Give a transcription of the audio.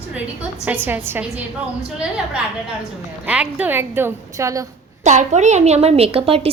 Ready করছি। আচ্ছা আচ্ছা। এই যে এরপর অনু চলে এলে আবার আড্ডাটা আরো জমে যাবে। একদম একদম, চলো। তারপরেই আমি আমার মেকআপ আর্টিস্ট।